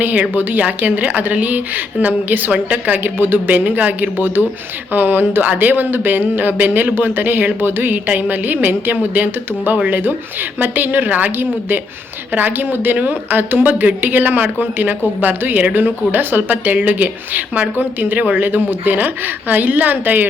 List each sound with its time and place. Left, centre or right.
0.0 s speech: right